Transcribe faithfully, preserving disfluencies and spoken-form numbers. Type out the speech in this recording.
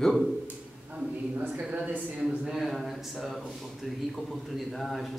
Viu? Amém. Nós que agradecemos, né, essa rica oportunidade.